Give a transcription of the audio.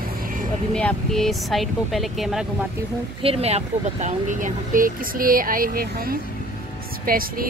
तो अभी मैं आपके साइड को पहले कैमरा घुमाती हूँ, फिर मैं आपको बताऊँगी यहाँ पे किस लिए आए हैं हम स्पेशली।